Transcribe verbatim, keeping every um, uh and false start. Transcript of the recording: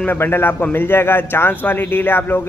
में बंडल आपको मिल जाएगा। चांस वाली डील है आप लोगों।